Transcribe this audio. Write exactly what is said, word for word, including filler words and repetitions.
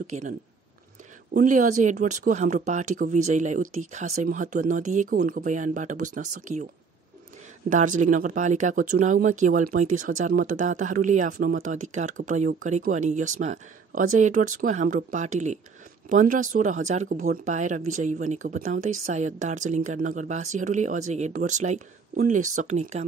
चुकेनन्। उनले अजय एडवर्ड्सको हाम्रो पार्टीको विजयलाई उति खासै महत्व नदिएको उनको बयानबाट बुझ्न सकियो। दार्जीलिङ नगरपालिकाको चुनावमा केवल पैंतिस हजार मतदाताहरूले आफ्नो मताधिकारको प्रयोग गरेको अनि यसमा अजय एडवर्ड्सको हाम्रो पार्टीले पन्ध्र सोह्र हजारको भोट पाएर विजयी बनेको बताउँदै सायद दार्जीलिङका नगरवासीहरूले अजय एडवर्ड्सलाई उनले सक्ने काम।